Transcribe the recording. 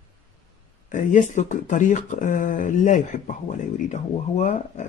يسلك طريق لا يحبه ولا يريده، وهو.